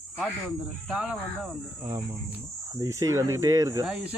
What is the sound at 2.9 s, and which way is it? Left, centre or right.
Speech, right.